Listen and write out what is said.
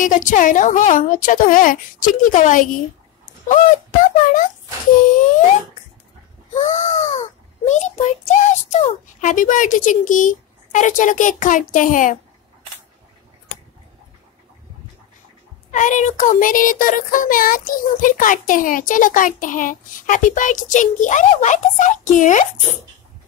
Cake अच्छा है ना? हाँ अच्छा तो है। चिंकी कब आएगी? ओ इतना बड़ा केक, हाँ मेरी बर्थडे आज तो। Happy birthday Chinki. अरे चलो केक काटते हैं। अरे रुको, मेरे लिए तो रुको, मैं आती हूँ फिर काटते हैं। चलो काटते हैं। Happy birthday Chinki. अरे वाह इतने सारे गिफ्ट्स।